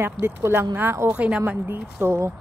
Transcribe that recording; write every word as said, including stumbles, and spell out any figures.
Update ko lang na okay naman dito.